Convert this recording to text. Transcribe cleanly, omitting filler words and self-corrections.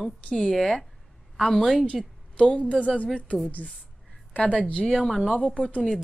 Que é a mãe de todas as virtudes. Cada dia é uma nova oportunidade.